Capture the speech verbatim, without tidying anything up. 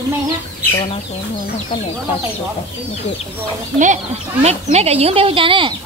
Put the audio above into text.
Mẹ mẹ mẹ cái dưỡng béo cha nè.